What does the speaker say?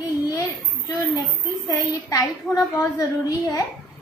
ये जो neck piece है ये टाइट होना बहुत ज़रूरी है।